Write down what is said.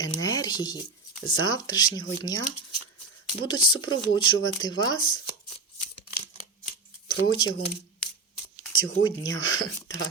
Енергії завтрашнього дня будуть супроводжувати вас протягом цього дня. Так.